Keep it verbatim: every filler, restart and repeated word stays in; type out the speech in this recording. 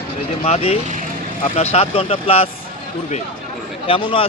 এই যে মাদি আপনার সাত ঘন্টা প্লাস উড়বে। উড়বে। এমনও।